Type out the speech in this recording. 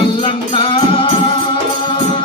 Mallanna.